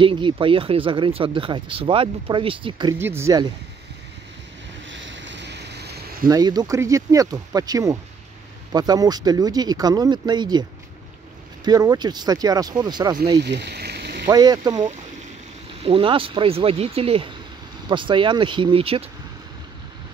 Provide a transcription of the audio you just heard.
Деньги и поехали за границу отдыхать. Свадьбу провести, кредит взяли. На еду кредит нету. Почему? Потому что люди экономят на еде. В первую очередь статья расходов сразу на еде. Поэтому у нас производители постоянно химичат.